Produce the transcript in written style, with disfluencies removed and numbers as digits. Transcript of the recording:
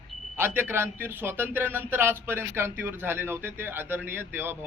आद्य क्रांतीवीर, स्वातंत्र्यानंतर आजपर्यंत क्रांतीवीर झाले नव्हते, ते आदरणीय देवाभाऊ.